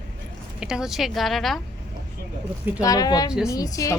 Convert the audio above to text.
এটা হচ্ছে গারারা, গারারার নিচে।